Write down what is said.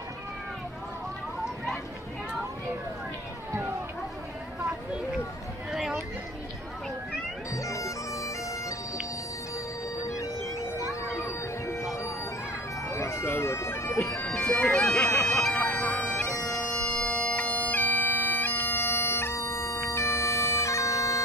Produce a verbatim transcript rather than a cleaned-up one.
Selwood.